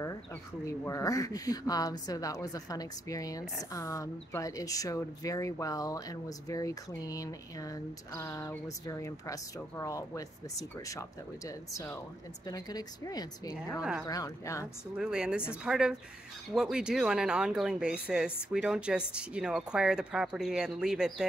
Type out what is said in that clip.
Of who we were. So that was a fun experience. Yes. But it showed very well and was very clean, and was very impressed overall with the secret shop that we did. So it's been a good experience being here on the ground. Yeah. Absolutely. And this is part of what we do on an ongoing basis. We don't just, you know, acquire the property and leave it there.